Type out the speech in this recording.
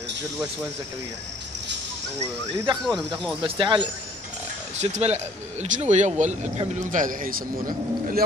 قل وين زكريا؟ هو يدخلونه بس تعال شفت الجلوي أول محمد بن فهد الحين يسمونه اللي.